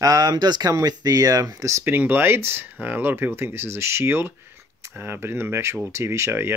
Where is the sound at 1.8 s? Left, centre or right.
Right.